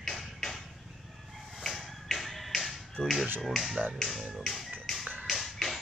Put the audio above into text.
2 years old Larry Romero Goldcock.